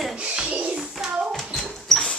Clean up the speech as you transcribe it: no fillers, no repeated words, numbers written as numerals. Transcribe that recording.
She's so.